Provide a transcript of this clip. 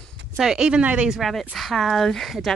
So even though these rabbits have adapted